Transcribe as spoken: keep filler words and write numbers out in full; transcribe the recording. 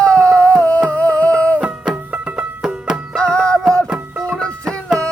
আরশ কুরসি।